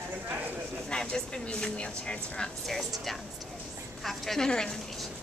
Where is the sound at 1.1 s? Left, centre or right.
Centre.